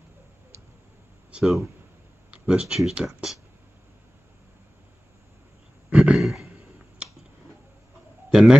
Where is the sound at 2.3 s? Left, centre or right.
Centre.